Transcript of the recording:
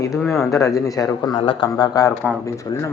இதுவுமே வந்து ரஜினி சாருக்கு நல்ல கம்பேக்காக இருக்கும் அப்படின்னு சொல்லி.